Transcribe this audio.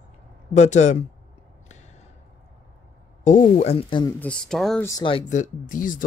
But oh, and the stars, like these